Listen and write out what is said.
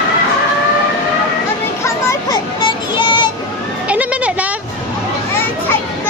Mummy, can I put money in? In a minute, love. Take